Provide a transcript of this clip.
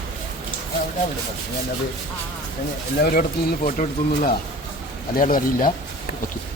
ഞാനത് എല്ലാവരോടൊപ്പം നിന്ന് ഫോട്ടോ എടുക്കുന്നില്ല, മലയാളം അറിയില്ല. ഓക്കെ.